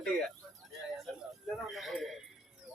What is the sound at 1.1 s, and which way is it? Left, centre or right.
Speech, centre.